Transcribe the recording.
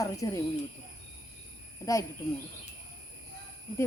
ചെറിയ കുഴി കുത്തും, എന്നിട്ട് അതിലിട്ട് മൂടും. എന്നിട്ട്.